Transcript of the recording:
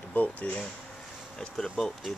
The bolt through there. I just put a bolt through.